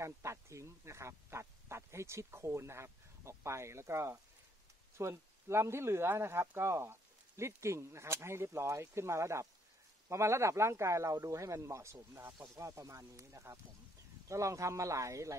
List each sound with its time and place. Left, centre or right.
0.0 s speech: right